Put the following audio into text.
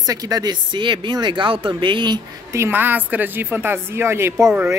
Esse aqui da DC é bem legal também. Tem máscaras de fantasia, olha aí, Power.